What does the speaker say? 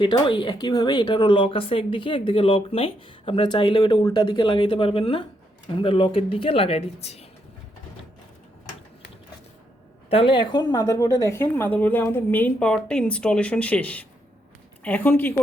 এটাও এই একইভাবে, এটারও লক আছে একদিকে, একদিকে লক নাই। আপনারা চাইলেও এটা উল্টা দিকে লাগাইতে পারবেন না, আমরা লকের দিকে লাগাই দিচ্ছি। তাহলে এখন মাদারবোর্ডে দেখেন, মাদারবোর্ডে আমাদের মেইন পাওয়ারটা ইনস্টলেশন শেষ। এখন কি?